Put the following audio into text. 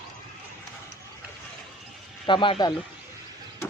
టమాటాలు.